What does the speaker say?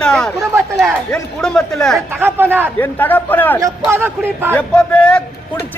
என் குடும்பத்துல. என் குடும்பத்துல. என் தகப்பனார். என் தகப்பனார். எப்போதும் குடிப்பார். எப்பவுமே குடிச்சு.